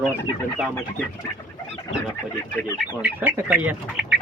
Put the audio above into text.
Рослі бентамочки. Ходіть, ходіть. Вон ще така є.